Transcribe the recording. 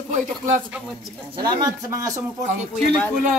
Po 8 o'clock. Salamat sa mga sumuport kay Kuya Ang Chili Bal. Kula.